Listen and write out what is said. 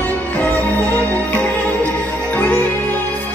Lover and friend, we are.